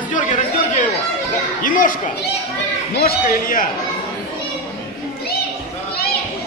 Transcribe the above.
Раздергивай, раздергивай его. И ножка. Ножка, Илья.